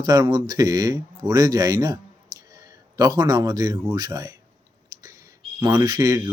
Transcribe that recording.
তার মধ্যে পড়ে যাই না, তখন আমাদের হুঁশ হয়। মানুষের।